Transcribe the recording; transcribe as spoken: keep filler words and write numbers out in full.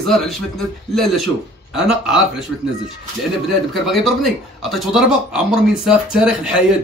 علاش ما تنازل؟ لا لا شوف، أنا عارف علاش ما تنازلش، لأن بنادم كان باغي يضربني، عطيته ضربه عمر ما ينساها في تاريخ الحياة.